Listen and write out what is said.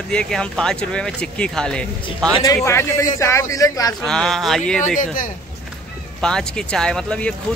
दिए कि हम 5 रुपए में चिक्की खा ले, 5 की 5 रुपए की चाय पी ले क्लासरूम। हाँ, ये देखो 5 की चाय, मतलब ये खुद।